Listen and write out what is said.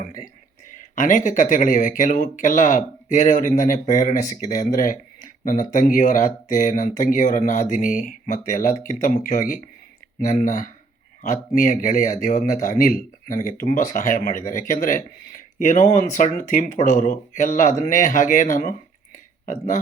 ಅನೇಕ ಕಥೆಗಳಿವೆ. ಕೆಲವಕ್ಕೆಲ್ಲ ಬೇರೆಯವರಿಂದನೇ ಪ್ರೇರಣೆ ಸಿಕ್ಕಿದೆ. ಅಂದರೆ ನನ್ನ ತಂಗಿಯವರ ಅತ್ತೆ, ನನ್ನ ತಂಗಿಯವರ ನಾದಿನಿ, ಮತ್ತು ಎಲ್ಲದಕ್ಕಿಂತ ಮುಖ್ಯವಾಗಿ ನನ್ನ ಆತ್ಮೀಯ ಗೆಳೆಯ ದಿವಂಗತ ಅನಿಲ್ ನನಗೆ ತುಂಬ ಸಹಾಯ ಮಾಡಿದ್ದಾರೆ. ಏಕೆಂದರೆ ಏನೋ ಒಂದು ಸಣ್ಣ ಥೀಮ್ ಕೊಡೋರು ಎಲ್ಲ, ಅದನ್ನೇ ಹಾಗೇ ನಾನು ಅದನ್ನ.